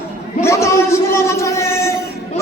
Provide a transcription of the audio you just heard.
গত 16 বছরে।